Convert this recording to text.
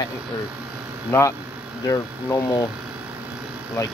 Or not their normal like.